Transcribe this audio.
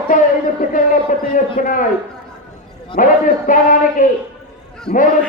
35 సెకండ్లు పూర్తి చేస్తున్నాయి. మొదటి స్థానానికి 3.